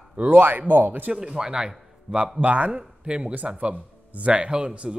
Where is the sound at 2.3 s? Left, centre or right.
Right.